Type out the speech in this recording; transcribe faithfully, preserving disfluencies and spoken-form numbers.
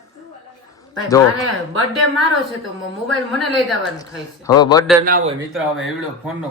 ભાઈ, જો. મારે બર્થડે મારો છે તો મોબાઈલ મને લઈ જવાનું થાય છે. હવે બર્થડે ના હોય મિત્ર, હવે એવડો ફોનનો.